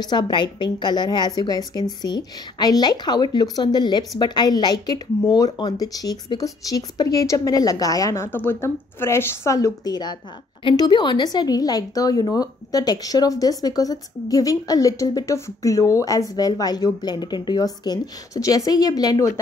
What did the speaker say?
सा bright pink colour है, as you guys can see. I like how it looks on the lips, but I like it more on the cheeks because cheeks पर ये जब मैंने लगाया ना तो वो एकदम fresh सा look दे रहा था। And to be honest, I really like the you know the texture of this because it's giving a little bit of glow as well while you blend it into your skin. So जैसे ही ये blend होता